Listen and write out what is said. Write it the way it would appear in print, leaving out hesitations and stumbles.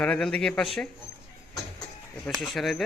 সরাই দেন দেখি এপাশে, এপাশে সরাই দেন।